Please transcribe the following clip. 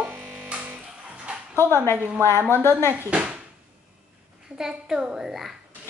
Hova megyünk ma, elmondod neki? De tóra.